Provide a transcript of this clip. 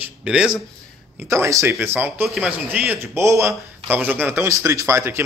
Beleza? Então é isso aí, pessoal. Tô aqui mais um dia, de boa. Tava jogando até um Street Fighter aqui.